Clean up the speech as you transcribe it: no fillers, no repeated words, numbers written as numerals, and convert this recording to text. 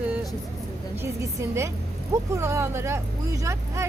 çizgisinde bu kurallara uyacak her